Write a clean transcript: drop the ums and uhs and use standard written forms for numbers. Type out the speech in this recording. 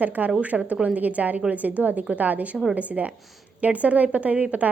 ಸರ್ಕಾರವು ಷರತ್ತುಗಳೊಂದಿಗೆ ಜಾರಿಗೊಳಿಸಿದ್ದು, ಅಧಿಕೃತ ಆದೇಶ ಹೊರಡಿಸಿದೆ. 2025-26.